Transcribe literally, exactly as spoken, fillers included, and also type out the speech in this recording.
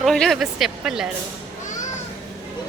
റോയിൽ പോയപ്പോൾ സ്റ്റെപ്പല്ലായിരുന്നു.